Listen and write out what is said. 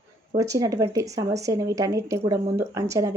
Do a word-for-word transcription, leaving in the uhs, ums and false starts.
వచ్చినటువంటి సమస్యను వీటన్నిటిని కూడా ముందు అంచనా.